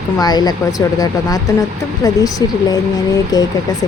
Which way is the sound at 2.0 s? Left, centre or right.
Centre.